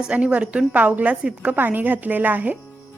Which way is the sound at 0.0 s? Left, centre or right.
Centre.